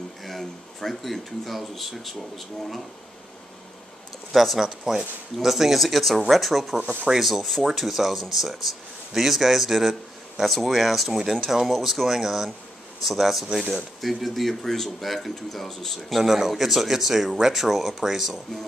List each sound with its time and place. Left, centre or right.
0.2 s speech: centre
4.3 s speech: centre
4.6 s speech: centre
7.4 s speech: centre
7.7 s a man's voice: centre
13.5 s a man's voice: centre
14.0 s speech: centre
16.2 s a man's voice: centre